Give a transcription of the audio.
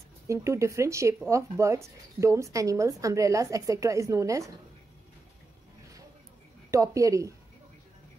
Into different shape of birds, domes, animals, umbrellas, etc. is known as topiary.